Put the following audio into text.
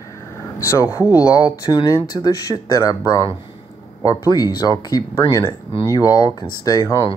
So who'll all tune in to the shit that I brung? Or please, I'll keep bringing it, and you all can stay hung.